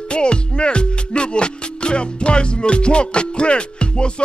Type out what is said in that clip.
For a snack, nigga. Clap twice in the trunk of crack. What's up?